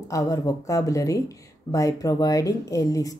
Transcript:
Our vocabulary by providing a list.